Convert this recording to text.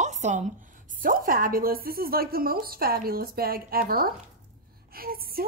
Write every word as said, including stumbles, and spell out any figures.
Awesome. So fabulous. This is like the most fabulous bag ever. And it's so